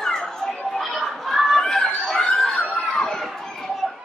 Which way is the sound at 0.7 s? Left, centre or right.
Centre.